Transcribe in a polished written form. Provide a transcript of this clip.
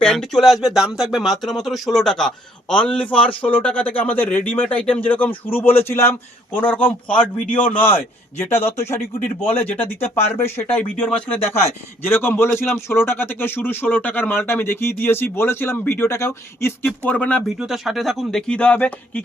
Pant চলে আসবে, দাম থাকবে মাত্র মাত্র 16 টাকা, অনলি ফর 16 টাকা থেকে আমাদের রেডিমেড আইটেম যেরকম শুরু বলেছিলাম, কোনো রকম ফ্রড ভিডিও নয়, যেটা দত্ত শাড়ি কুটির বলে যেটা দিতে পারবে সেটাই ভিডিওর মাঝখানে দেখায়। যেরকম বলেছিলাম 16 টাকা থেকে শুরু, 16 টাকার মালটা আমি দেখিয়ে দিয়েছি। বলেছিলাম ভিডিওটাকেও স্কিপ করবে না, ভিডিওটার সাথে থাকুন, দেখিয়ে দেওয়া হবে কি।